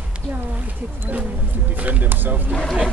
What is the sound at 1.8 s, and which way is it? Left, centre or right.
Speech, right.